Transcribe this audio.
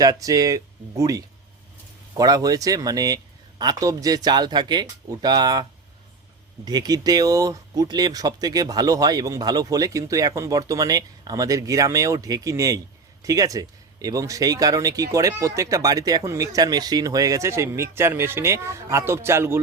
যাচ্ছে গুঁড়ি করা হয়েছে, মানে আতপ যে চাল থাকে ওটা ঢেকিতেও কুটলে সবথেকে ভালো হয় এবং ভালো ফলে, কিন্তু এখন বর্তমানে আমাদের গ্রামেও ঢেকি নেই, ঠিক আছে। এবং সেই কারণে কি করে প্রত্যেকটা বাড়িতে এখন মিক্সচার মেশিন হয়ে গেছে, সেই মিক্সচার মেশিনে আতপ চালগুলো।